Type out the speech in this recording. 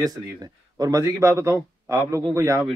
ये स्लीव है। और मजे की बात बताऊं आप लोगों को, यहाँ।